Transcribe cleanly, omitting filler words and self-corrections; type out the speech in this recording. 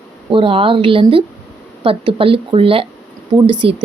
ஒரு 6லேருந்து 10 பல்லுக்குள்ளே பூண்டு சேர்த்து.